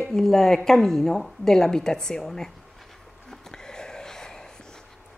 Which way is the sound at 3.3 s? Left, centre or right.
Centre.